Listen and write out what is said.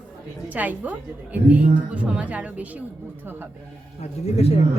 চাইব। এতেই যুব সমাজ আরও বেশি উদ্বুদ্ধ হবে। আর দিদির কাছে একটা।